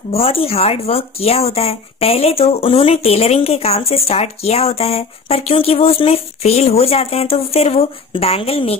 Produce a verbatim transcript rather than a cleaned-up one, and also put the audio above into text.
बहुत ही hard work किया होता है। पहले तो उन्होंने टेलरिंग के काम से स्टार्ट किया होता है, पर क्योंकि वो उसमें फेल हो जाते हैं तो फिर वो बैंगल।